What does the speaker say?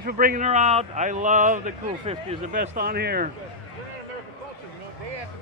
For bringing her out. I love the Cool 50. It's the best on here.